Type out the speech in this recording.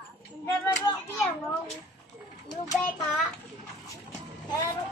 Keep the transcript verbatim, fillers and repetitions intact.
Rebecca.